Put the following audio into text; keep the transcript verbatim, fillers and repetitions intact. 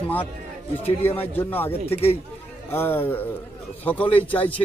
মাঠ স্টেডিয়ামের জন্য আগের থেকেই সকলেই চাইছে।